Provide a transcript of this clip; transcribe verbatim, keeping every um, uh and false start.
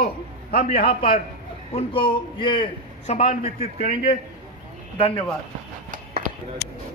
हम यहाँ पर उनको ये सामान वितरित करेंगे। धन्यवाद।